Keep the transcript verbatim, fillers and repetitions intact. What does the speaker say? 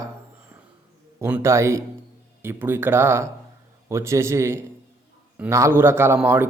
ఉంటాయి. ఇప్పుడు ఇక్కడ వచ్చేసి నాలుగు రకాల మామిడి.